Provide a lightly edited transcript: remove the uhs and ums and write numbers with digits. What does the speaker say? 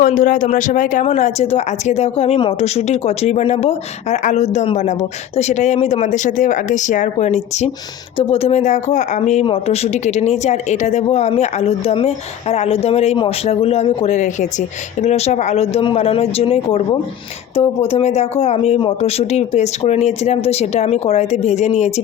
বন্ধুরা, তোমরা সবাই কেমন আছো? তো আজকে দেখো আমি মটরশুঁটির কচুরি বানাবো আর আলুর দম বানাবো। তো সেটাই আমি তোমাদের সাথে আগে শেয়ার করে নিচ্ছি। তো প্রথমে দেখো আমি এই মটরশুঁটি কেটে নিয়েছি, আর এটা দেবো আমি আলুর দমে। আর আলুর দমের এই মশলাগুলো আমি করে রেখেছি, এগুলো সব আলুর দম বানানোর জন্যই করব। তো প্রথমে দেখো আমি ওই মটরশুঁটি পেস্ট করে নিয়েছিলাম, তো সেটা আমি কড়াইতে ভেজে নিয়েছি।